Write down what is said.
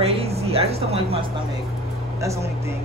Crazy. I just don't like my stomach. That's the only thing.